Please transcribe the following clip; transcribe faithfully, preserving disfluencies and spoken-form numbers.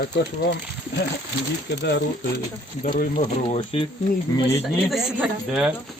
Також вам, дітки, дару, е, даруємо гроші мідні, де.